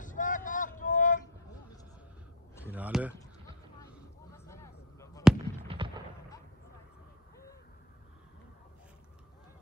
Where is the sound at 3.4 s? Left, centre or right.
Centre.